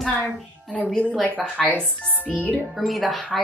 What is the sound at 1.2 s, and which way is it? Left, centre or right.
Speech, left.